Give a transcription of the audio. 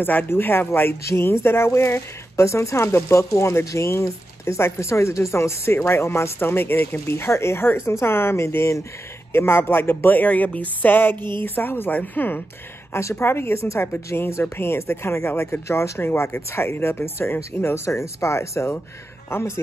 I do have like jeans that I wear, but sometimes the buckle on the jeans, it's like for some reason it just don't sit right on my stomach, and it can be hurt. It hurts sometimes, and then it might like the butt area be saggy. So I was like, I should probably get some type of jeans or pants that kind of got like a drawstring where I could tighten it up in certain, you know, certain spots. So I'm gonna see.